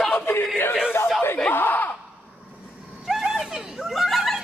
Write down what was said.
Something! You need to do something! Jesse!